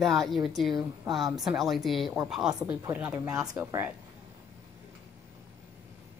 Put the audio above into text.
That you would do some LED or possibly put another mask over it.